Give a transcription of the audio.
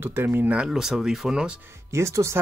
Tu terminal, los audífonos, y esto es